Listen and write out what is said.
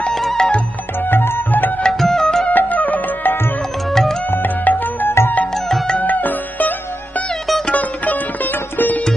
(no speech)